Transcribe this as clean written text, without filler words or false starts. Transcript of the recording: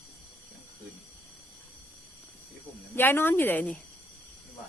เที่ยงคืน 4 ทุ่ม ยายนอนอยู่ไหนนี่ อยู่บ้าน